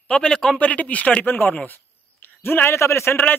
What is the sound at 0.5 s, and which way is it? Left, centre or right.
Speech, left.